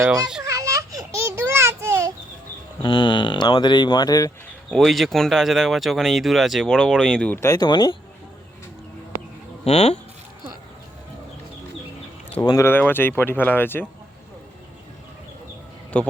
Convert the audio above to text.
ইঁদুর আছে। আমাদের এই মাঠের ওই যে কোনটা আছে দেখা পাচ্ছ, ওখানে ইঁদুর আছে, বড় বড় ইঁদুর, তাই তো মনি? তো বন্ধুরা দেখা পাচ্ছে এই পটি ফেলা হয়েছে। তো।